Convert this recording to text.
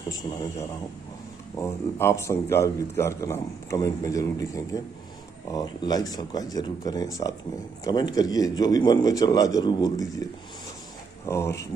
को सुनाने जा रहा हूँ और आप संगीतकार गीतकार का नाम कमेंट में ज़रूर लिखेंगे और लाइक सब्सक्राइब जरूर करें, साथ में कमेंट करिए, जो भी मन में चल रहा है ज़रूर बोल दीजिए। और।